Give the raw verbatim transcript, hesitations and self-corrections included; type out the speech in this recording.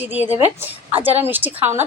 দিয়ে দেবে। আর যারা মিষ্টি খাও না।